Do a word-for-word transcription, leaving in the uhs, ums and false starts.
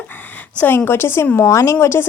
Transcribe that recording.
So ఇంకొచ్చేసి morning వచ్చేసి.